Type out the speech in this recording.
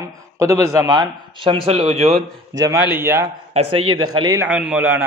குதுபு Zaman Shamsul உஜூத் Jamalia அசையீத் Khalil அவுன் Maulana.